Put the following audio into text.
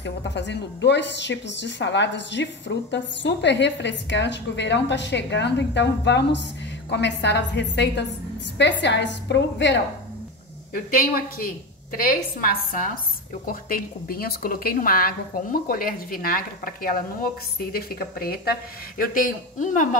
Eu vou estar fazendo dois tipos de saladas de fruta super refrescante, que o verão tá chegando, então vamos começar as receitas especiais pro verão. Eu tenho aqui 3 maçãs, eu cortei em cubinhos, coloquei numa água com uma colher de vinagre para que ela não oxide e fica preta. Eu tenho uma